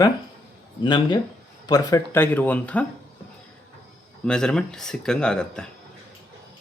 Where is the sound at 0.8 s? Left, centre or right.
Centre.